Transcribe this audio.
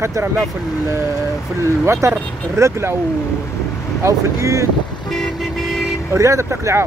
قدر الله في الوتر الرجل أو في الايد، الرياضة بتاكل.